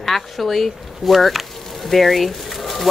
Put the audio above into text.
Actually work very well.